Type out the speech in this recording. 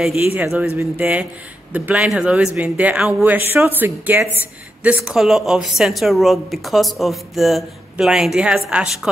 The AC has always been there. The blind has always been there. And we're sure to get this color of center rug because of the blind. It has ash color.